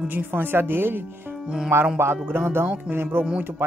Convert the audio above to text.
De infância dele, um marombado grandão, que me lembrou muito o pai.